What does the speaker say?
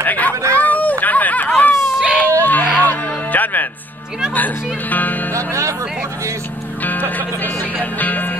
Thank you. John Vance, everybody. John Vance. Do you know how old she is? Not bad for Portuguese. Isn't she amazing?